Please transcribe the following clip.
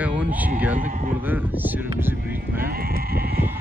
Onun için geldik burada sürümüzü büyütmeye.